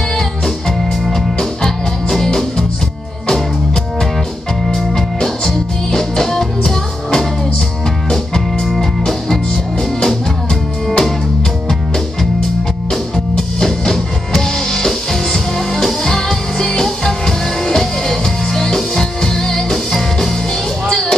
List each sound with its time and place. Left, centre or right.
1.1 s music: centre
4.7 s music: centre
10.0 s music: centre
12.9 s music: centre